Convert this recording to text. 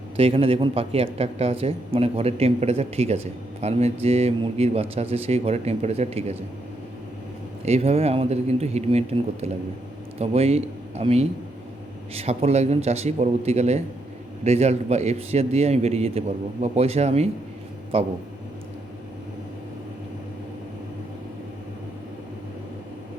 তো এখানে দেখুন পাখি একটা একটা আছে, মানে ঘরের টেম্পারেচার ঠিক আছে, ফার্মের যে মুরগির বাচ্চা আছে সেই ঘরের টেম্পারেচার ঠিক আছে। এইভাবে আমাদের কিন্তু হিট মেনটেন করতে লাগবে, তবেই আমি সফল একজন চাষি, পরবর্তীকালে রেজাল্ট বা এফসিআর দিয়ে আমি বেরিয়ে যেতে পারবো বা পয়সা আমি পাবো।